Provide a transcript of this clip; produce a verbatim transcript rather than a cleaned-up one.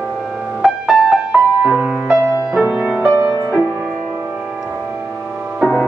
(no speech)